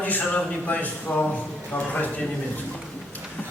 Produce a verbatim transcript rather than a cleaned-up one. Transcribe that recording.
Szanowni Państwo, o kwestię niemiecką.